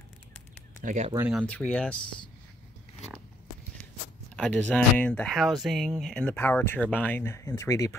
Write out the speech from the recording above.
I got running on 3S. I designed the housing and the power turbine in 3D